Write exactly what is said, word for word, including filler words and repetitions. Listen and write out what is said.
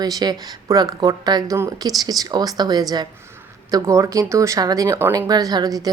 এসে পুরো ঘরটা একদম কিচকিচ অবস্থা হয়ে যায়। তো ঘর কিন্তু সারাদিনে অনেকবার ঝাড়ু দিতে।